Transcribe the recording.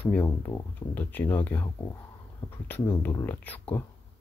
투명도 좀 더 진하게 하고 불투명도를 낮출까?